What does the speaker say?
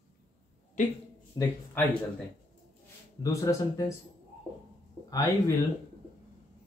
ठीक, देखिए आइए चलते हैं दूसरा sentence, I will.